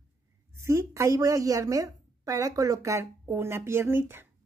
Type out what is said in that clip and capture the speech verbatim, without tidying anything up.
Sí, ahí voy a guiarme para colocar una piernita.